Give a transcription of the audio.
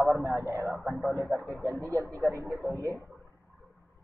में आ जाएगा। कंट्रोल ए करके जल्दी जल्दी करेंगे तो ये।